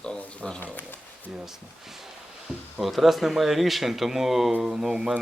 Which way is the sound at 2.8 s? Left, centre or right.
Centre.